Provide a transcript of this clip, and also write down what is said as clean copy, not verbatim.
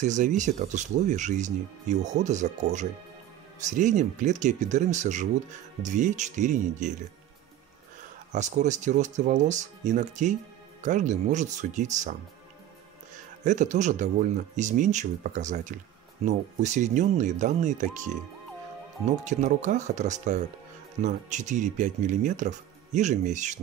Зависит от условий жизни и ухода за кожей. В среднем клетки эпидермиса живут 2-4 недели. О скорости роста волос и ногтей каждый может судить сам. Это тоже довольно изменчивый показатель, но усредненные данные такие. Ногти на руках отрастают на 4-5 мм ежемесячно.